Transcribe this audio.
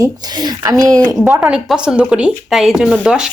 আমি বট অনেক পছন্দ করি, তাই এই জন্য 10।